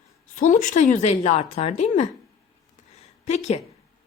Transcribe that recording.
Sonuç da 150 artar, değil mi? Peki.